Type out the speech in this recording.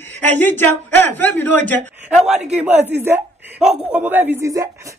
Ẹ̀yin jẹun, ẹ fẹ́ mi náà jẹ. Ẹ wá ní kí n máa ṣiṣẹ́. Ọkùnrin ọmọ bẹ́ẹ̀ fi ṣiṣẹ́.